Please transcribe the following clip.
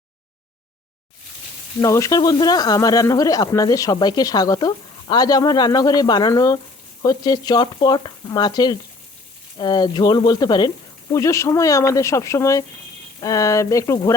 নমস্কার বন্ধুরা, আমার রান্নাঘরে আপনাদের সবাইকে স্বাগত। আজ আমার রান্নাঘরে বানানো হচ্ছে চটপট মাছের ঝোল বলতে পারেন। পুজোর সময় আমাদের সবসময় একটু ঘোরা।